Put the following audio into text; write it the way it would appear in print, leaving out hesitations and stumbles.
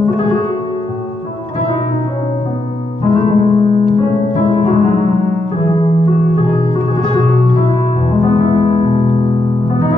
(no speech)